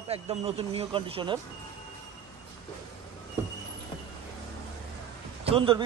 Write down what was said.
একদম নতুন নিউ কন্ডিশনের, সুন্দর।